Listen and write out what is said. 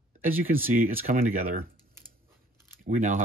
As you can see, it's coming together. We now have